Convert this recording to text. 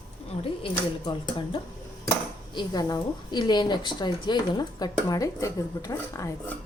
ನೋಡಿ, ಈಗ ಇಲ್ಲಿ ಹೊಲ್ಕೊಂಡು ಈಗ ನಾವು ಇಲ್ಲೇನು ಎಕ್ಸ್ಟ್ರಾ ಇದೆಯೋ ಇದನ್ನು ಕಟ್ ಮಾಡಿ ತೆಗೆದುಬಿಟ್ರೆ ಆಯಿತು.